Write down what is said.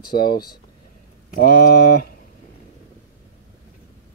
Themselves.